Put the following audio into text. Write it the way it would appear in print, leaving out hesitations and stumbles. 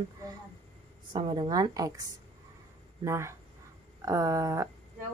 Sama dengan X. Nah,